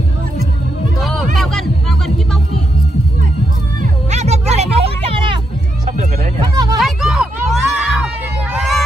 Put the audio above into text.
Vào gần cái bông đi. À, được rồi, để cô hỗ trợ nào. Sắp được rồi đấy nhỉ. Sắp được rồi.